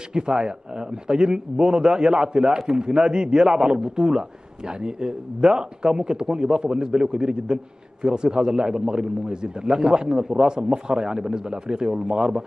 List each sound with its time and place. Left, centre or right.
0.1 s a man's voice: right